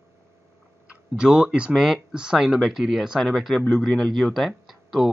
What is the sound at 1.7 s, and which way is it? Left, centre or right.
Speech, centre.